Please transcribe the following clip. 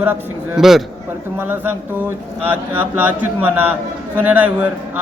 रापसिंगचं. परत तुम्हाला सांगतो, आपला अच्युत म्हणा, सोन्या ड्रायव्हर.